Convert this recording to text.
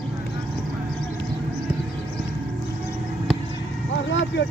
Más rápido.